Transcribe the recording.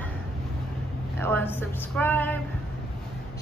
Og subscribe.